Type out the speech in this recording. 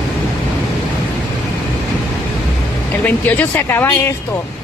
El 28 se acaba esto.